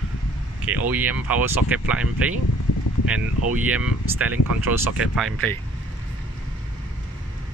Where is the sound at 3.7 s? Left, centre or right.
Centre.